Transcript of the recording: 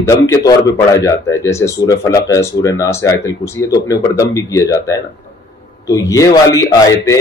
दम के तौर पे पढ़ा जाता है, जैसे सूरह फलक है, सूरह नास है, आयतुल कुर्सी है, तो अपने ऊपर दम भी किया जाता है ना। तो ये वाली आयतें।